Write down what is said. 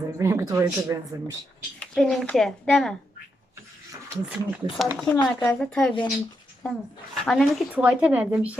Benimki tuvalete benzemiş. Benimki değil mi? Kesinlikle. Bakayım arkadaşlar, tabii benimki değil mi? Anneminki tuvalete benzemiş.